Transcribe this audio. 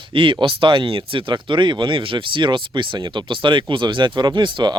І останні ці трактори, вони вже всі розписані. Тобто старий кузов знять виробництво.